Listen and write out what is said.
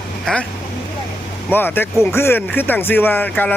ฮะ บ่แต่กุ้งคืออื่นคือตั้งชื่อว่ากาฬ